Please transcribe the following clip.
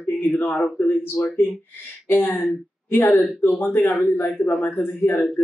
Even though I don't feel like he's working. And the one thing I really liked about my cousin, he had a good